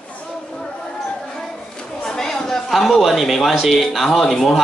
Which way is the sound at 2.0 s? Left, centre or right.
Centre.